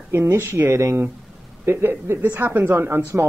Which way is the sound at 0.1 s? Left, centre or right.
Right.